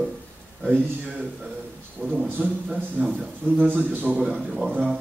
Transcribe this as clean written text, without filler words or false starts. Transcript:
一些活动啊，孙中山是这样讲，孙中山自己说过两句话，他。